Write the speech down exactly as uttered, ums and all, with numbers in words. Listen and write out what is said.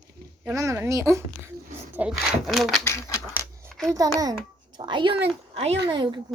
열하나 맞네요. 자, 일단 일단은 저 아이언맨 아이언맨 여기.